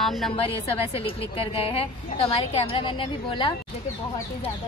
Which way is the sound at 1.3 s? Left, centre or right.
Centre.